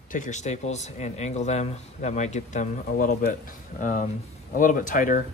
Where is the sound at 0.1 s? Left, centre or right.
Left.